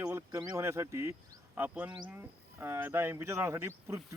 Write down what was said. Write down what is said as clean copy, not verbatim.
Level कमी होण्यासाठी आपण डाळिंबीच्या झाडासाठी पृथ्वी.